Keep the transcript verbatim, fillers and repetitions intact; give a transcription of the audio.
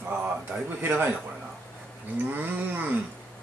あー、だいぶ減らないなこれな。うーん。